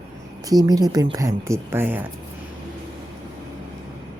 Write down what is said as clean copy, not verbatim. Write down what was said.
ที่ไม่ได้เป็นแผ่นติดไปอ่ะ